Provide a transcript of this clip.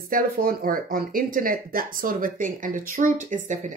Telephone or on internet, that sort of a thing. And the truth is definitely.